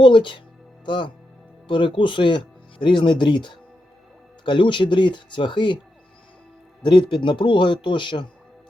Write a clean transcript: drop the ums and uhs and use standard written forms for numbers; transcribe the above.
Колить та перекусує різний дріт. Колючий дріт, цвяхи, дріт під напругою тощо.